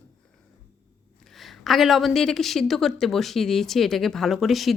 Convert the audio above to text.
আগে লবণ দিয়ে এটাকে সিদ্ধ করতে বসিয়ে দিয়েছি। এটাকে ভালো করে সিদ্ধ।